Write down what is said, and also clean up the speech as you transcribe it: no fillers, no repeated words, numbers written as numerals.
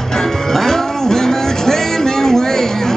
All the women came and went.